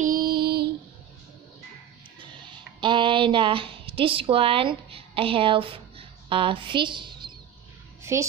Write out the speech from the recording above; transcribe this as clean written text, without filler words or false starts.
And this one I have fish.